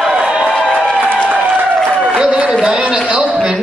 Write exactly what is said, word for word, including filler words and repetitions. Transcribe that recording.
A little later, Diana Elkman.